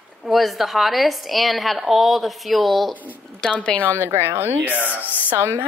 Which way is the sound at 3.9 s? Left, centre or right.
Right.